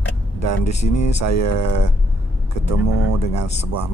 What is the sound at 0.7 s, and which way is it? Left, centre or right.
Speech, left.